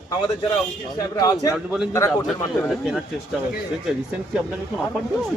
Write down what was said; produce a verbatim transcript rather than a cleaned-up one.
আমাদের যারা উকিল সাহেবরা আছেন, আপনি বলেন যে তারা কোর্টের মাধ্যমে। কেনার চেষ্টা হচ্ছে যে রিসেন্টলি আপনাকে কোনো অফার দেওয়া?